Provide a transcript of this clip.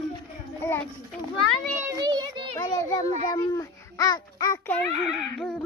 ولا رم رم۔